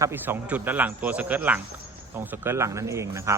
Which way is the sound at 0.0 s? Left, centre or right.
Centre.